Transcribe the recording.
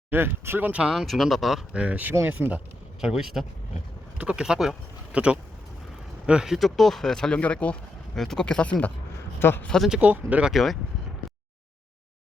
예, 7번 창 중간 답박, 예, 시공했습니다. 잘 보이시죠? 예, 두껍게 쌌고요. 저쪽, 예, 이쪽도, 예, 잘 연결했고, 예, 두껍게 쌌습니다. 자, 사진 찍고 내려갈게요.